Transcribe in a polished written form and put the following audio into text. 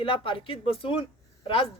तिला पालखीत बसून राज.